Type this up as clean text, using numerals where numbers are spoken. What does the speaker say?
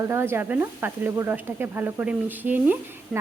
দেওয়া যাবে না। পাতিলেবুর রসটাকে ভালো করে মিশিয়ে নিয়ে।